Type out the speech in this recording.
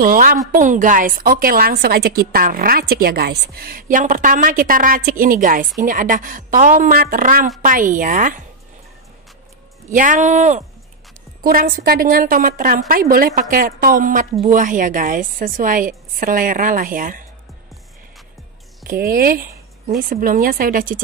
Lampung guys. Oke, langsung aja kita racik ya guys. Yang pertama kita racik ini guys. Ini ada tomat rampai ya. Yang kurang suka dengan tomat rampai boleh pakai tomat buah ya guys, sesuai selera lah ya. Oke, ini sebelumnya saya udah cuci.